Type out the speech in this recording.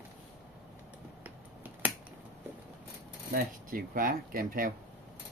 Đây, chìa khóa kèm theo.